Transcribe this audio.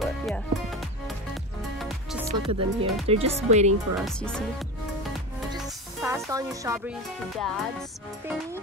But yeah. Just look at them here. They're just waiting for us, you see. Just passed on your strawberries to Dad's thingy.